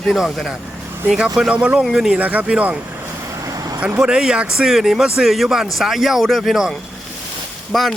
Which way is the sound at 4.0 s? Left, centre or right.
Centre.